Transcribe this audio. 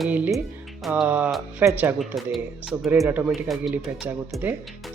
ಇಲ್ಲಿ ಫೆಚ್ ಆಗುತ್ತದೆ. So grade ಆಟೋಮೆಟಿಕ್ಕಾಗಿ ಇಲ್ಲಿ ಫೆಚ್ ಆಗುತ್ತದೆ.